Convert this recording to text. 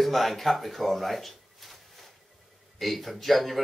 Mine, Capricorn, right? 8th of January.